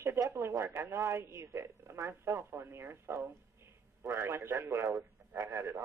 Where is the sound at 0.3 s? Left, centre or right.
Right.